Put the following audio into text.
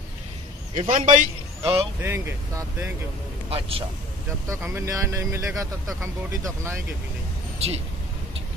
इरफान भाई देंगे, साथ देंगे। अच्छा, जब तक हमें न्याय नहीं मिलेगा तब तक हम बॉडी दफनाएंगे भी नहीं। ठीक।